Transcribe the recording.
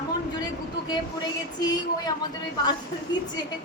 এমন জোরে গুঁতো খেয়ে পড়ে গেছি ওই আমাদের ওই বারান্দার নিচে।